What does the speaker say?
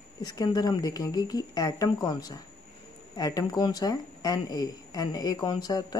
इसके अंदर हम देखेंगे कि एटम कौन सा है, एटम कौन सा है, Na। Na कौन सा होता है?